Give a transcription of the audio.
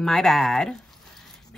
My bad.